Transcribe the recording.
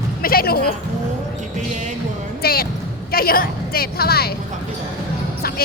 ไม่ใช่หนู กูกี่ปีเองเหวิน 7ก็เยอะ7เท่าไหร่ 30 31